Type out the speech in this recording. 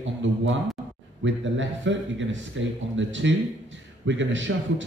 On the 1 with the left foot, you're going to skate on the 2. We're going to shuffle to